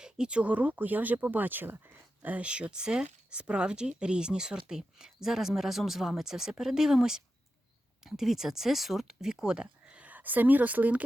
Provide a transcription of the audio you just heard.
І цього року я вже побачила, що це справді різні сорти. Зараз ми разом з вами це все передивимось. Дивіться, це сорт Вікода. Самі рослинки.